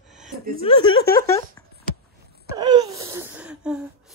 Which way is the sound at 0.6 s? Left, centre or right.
Centre.